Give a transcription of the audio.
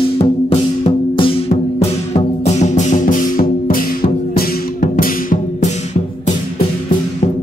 (no speech)